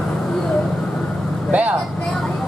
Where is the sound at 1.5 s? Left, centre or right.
Right.